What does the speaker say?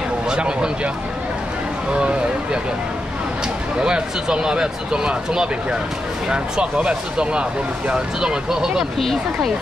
香米放遮，不要紧。我要置中啊，要置中啊，葱仔饼起来，来，刷口要置中啊，无物件，置中的好。这个皮是可以。